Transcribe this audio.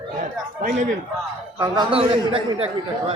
ভাই নেবেন। দাঁড়ান, দাঁড়ান, এক মিনিট, এক মিনিট, এক মিনিট।